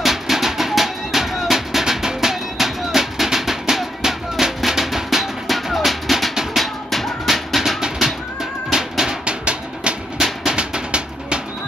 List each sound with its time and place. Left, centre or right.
0.0 s music: centre
8.6 s a sound: centre
10.1 s music: centre